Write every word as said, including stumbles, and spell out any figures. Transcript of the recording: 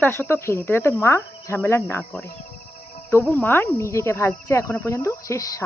তা সত্ত্বেও খেয়ে নিত, যাতে মা ঝামেলা না করে। তবু মা নিজেকে ভাবছে এখনো পর্যন্ত সে।